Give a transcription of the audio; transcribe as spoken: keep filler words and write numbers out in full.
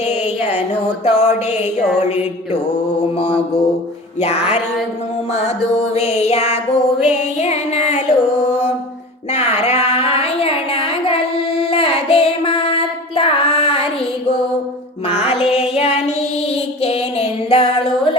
ನು ತೊಡೆಯೊಳಿಟ್ಟು ಮಗು ಯಾರಿಗೂ ಮದುವೆಯಾಗುವೆಯನಲು ನಾರಾಯಣಗಲ್ಲದೆ ಮತ್ತಾರಿಗೂ ಮಾಲೆಯ ನೀಕೆನೆಂದಳು.